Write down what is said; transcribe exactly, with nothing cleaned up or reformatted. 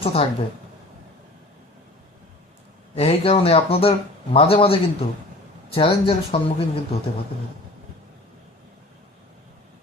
থাকবে। এই কারণে আপনাদের মাঝে মাঝে কিন্তু চ্যালেঞ্জের সম্মুখীন কিন্তু হতে পারে।